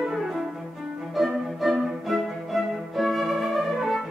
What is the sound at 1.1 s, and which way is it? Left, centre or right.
Music, centre.